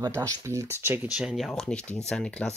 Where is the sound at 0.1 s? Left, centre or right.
Right.